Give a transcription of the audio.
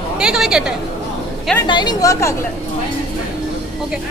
Takeaway கேட்டேன், ஏன்னா dining work ஆகல. ஓகே.